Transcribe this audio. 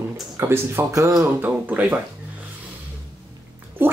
Cabeça de Falcão, então por aí vai. O